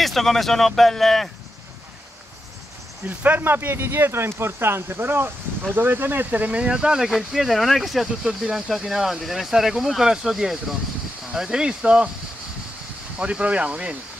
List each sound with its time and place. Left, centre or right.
0.0 s speech: centre
3.1 s speech: right
13.2 s speech: centre